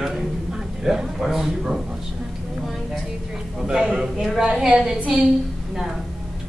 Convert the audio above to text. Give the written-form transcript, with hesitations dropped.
Yeah, why on you, bro? Unfortunately. 1, 2, 3, 4. Okay, everybody has their 10? No.